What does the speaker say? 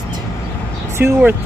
2 or